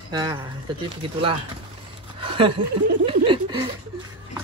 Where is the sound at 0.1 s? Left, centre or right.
Centre.